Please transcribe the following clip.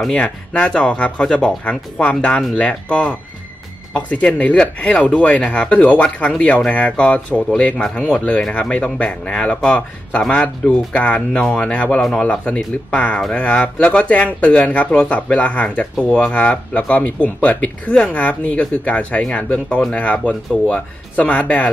เนี่ยหน้าจอครับเขาจะบอกทั้งความดันและก็ ออกซิเจนในเลือดให้เราด้วยนะครับ ก็ถือว่าวัดครั้งเดียวนะฮะก็โชว์ตัวเลขมาทั้งหมดเลยนะครับ ไม่ต้องแบ่งนะฮะแล้วก็สามารถดูการนอนนะครับ ว่าเรานอนหลับสนิทหรือเปล่านะครับ แล้วก็แจ้งเตือนครับโทรศัพท์เวลาห่างจากตัวครับ แล้วก็มีปุ่มเปิดปิดเครื่องครับ นี่ก็คือการใช้งานเบื้องต้นนะครับ บนตัว Smart Band.